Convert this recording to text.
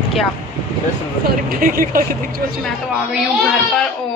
क्या? मैं तो आ गई हूँ घर पर।